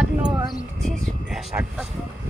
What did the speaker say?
Noget tis. Ja, sagtens.